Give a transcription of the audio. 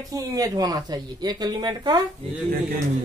ही image होना चाहिए, एक एलिमेंट का।